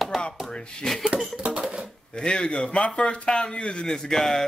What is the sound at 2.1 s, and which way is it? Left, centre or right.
A man's voice, left.